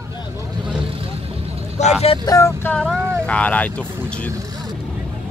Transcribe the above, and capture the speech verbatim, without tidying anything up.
Vai, jetão, caralho! Caralho, tô fudido.